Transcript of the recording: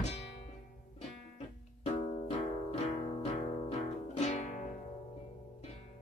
(no speech)